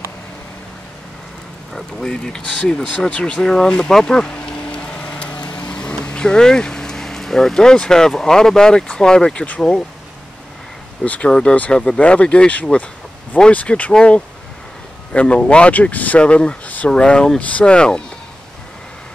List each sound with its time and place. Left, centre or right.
1.7 s speech: centre
3.1 s speech: left
11.1 s speech: left
16.9 s speech: centre
17.4 s speech: left